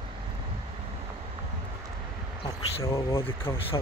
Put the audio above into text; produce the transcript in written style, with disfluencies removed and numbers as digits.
Ako se ovo vodi kao sad.